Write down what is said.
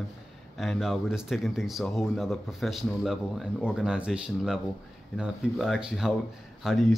And we're just taking things to a whole nother professional level and organization level. You know, people actually, how do you